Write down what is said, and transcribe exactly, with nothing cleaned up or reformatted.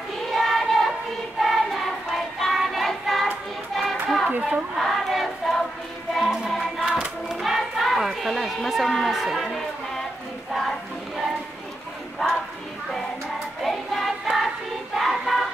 Okay, so. Wah, kalas, masam masam.